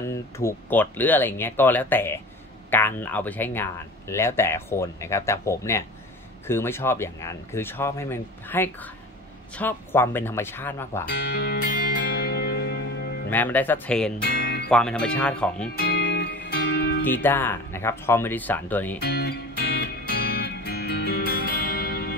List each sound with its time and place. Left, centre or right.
0.0 s speech: centre
11.1 s speech: left
12.1 s music: left
13.3 s speech: centre
14.2 s music: left
14.7 s speech: centre
15.7 s music: left
17.0 s speech: centre
18.9 s music: left